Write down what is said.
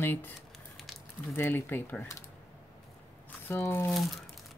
The daily paper. So.